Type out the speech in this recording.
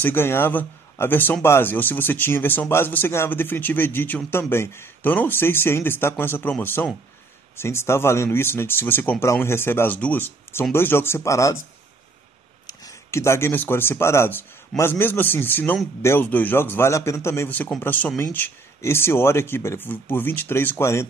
Você ganhava a versão base, ou se você tinha a versão base, você ganhava a Definitive Edition também. Então eu não sei se ainda está com essa promoção, se ainda está valendo isso, né? De se você comprar um e recebe as duas, são dois jogos separados, que dá Gamerscore separados. Mas mesmo assim, se não der os dois jogos, vale a pena também você comprar somente esse Ori aqui, velho, por R$ 23,40.